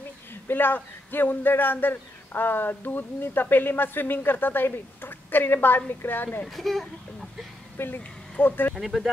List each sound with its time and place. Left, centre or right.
0.3 s a man's voice: left
6.4 s speech: centre
7.7 s speech: left
8.7 s speech: centre